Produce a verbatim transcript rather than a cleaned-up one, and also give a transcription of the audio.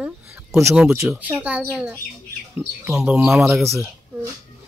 কোন সময় বুঝছো? সকালবেলা। তোমার বাবা- মা মারা গেছে? হুম।